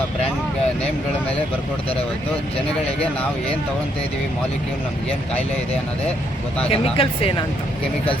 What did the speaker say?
Brand ನೇಮ್ಗಳ ಮೇಲೆ ಬರ್ಕೊಡ್ತಾರೆ ಹೊರತು ಜನಗಳಿಗೆ ನಾವು ಏನು ತೊಗೊತಾ ಇದೀವಿ, ಮಾಲಿಕ್ಯೂಲ್, ನಮ್ಗೆ ಏನು ಕಾಯಿಲೆ ಇದೆ ಅನ್ನೋದೇ ಗೊತ್ತಾಗಲ್ಲ. ಕೆಮಿಕಲ್ಸ್ ಏನಂತ. ಕೆಮಿಕಲ್ಸ್.